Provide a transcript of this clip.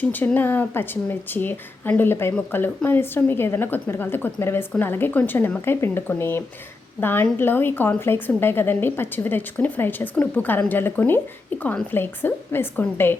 చిన్న చిన్న పచ్చిమిర్చి అండ్ ఉల్లిపాయ ముక్కలు, మన ఇష్టం, మీకు ఏదైనా కొత్తిమీర కావాలంటే కొత్తిమీర వేసుకుని, అలాగే కొంచెం నిమ్మకాయ పిండుకొని దాంట్లో ఈ కార్న్ఫ్లేక్స్ ఉంటాయి కదండి, పచ్చివి తెచ్చుకుని ఫ్రై చేసుకుని ఉప్పు కారం జల్లుకొని ఈ కార్న్ఫ్లేక్స్ వేసుకుంటే.